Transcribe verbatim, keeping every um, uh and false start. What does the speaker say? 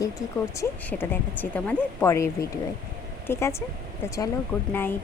কী করছি সেটা দেখাচ্ছি তোমাদের পরের ভিডিওয়ে, ঠিক আছে? তো চলো, গুড নাইট।